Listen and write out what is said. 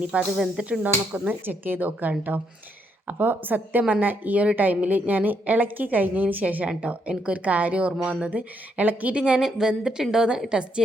ഇനിയിപ്പോൾ അത് വെന്തിട്ടുണ്ടോയെന്നൊക്കെ ഒന്ന് ചെക്ക് ചെയ്ത് നോക്കാം കേട്ടോ. അപ്പോൾ സത്യം പറഞ്ഞാൽ ഈ ഒരു ടൈമിൽ ഞാൻ ഇളക്കി കഴിഞ്ഞതിന് ശേഷമാണ് കേട്ടോ എനിക്കൊരു കാര്യം ഓർമ്മ വന്നത്. ഇളക്കിയിട്ട് ഞാൻ വെന്തിട്ടുണ്ടോയെന്ന് ടെസ്റ്റ്.